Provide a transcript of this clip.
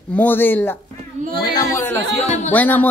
Buena modelación. Buena.